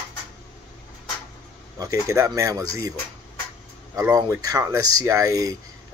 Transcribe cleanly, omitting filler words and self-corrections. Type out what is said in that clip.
Okay, 'cause that man was evil, along with countless CIA